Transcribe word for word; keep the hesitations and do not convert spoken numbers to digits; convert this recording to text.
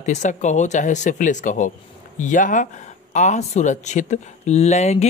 आतिशक कहो चाहे सिफिलिस कहो, यह असुरक्षित लैंगिक।